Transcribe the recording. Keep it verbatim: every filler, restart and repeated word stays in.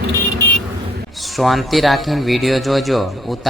શાંતિ રાખીને વિડીયો જોજો. ઉતા.